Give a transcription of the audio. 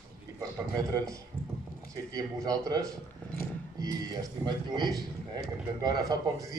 I per permetre'ns ser aquí amb vosaltres. I estimat Lluís, que ens vam veure fa pocs dies.